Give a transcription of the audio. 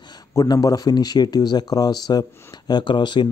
Good number of initiatives across in.